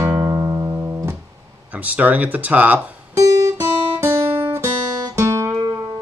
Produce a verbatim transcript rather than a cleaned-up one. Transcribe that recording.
I'm starting at the top.